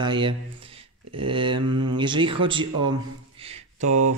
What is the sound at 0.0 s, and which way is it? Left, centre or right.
A man's voice, centre.